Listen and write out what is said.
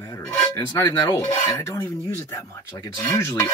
Batteries. And it's not even that old. And I don't even use it that much. Like, it's usually